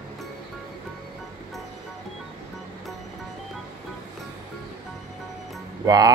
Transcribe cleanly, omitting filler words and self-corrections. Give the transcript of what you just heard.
ว้า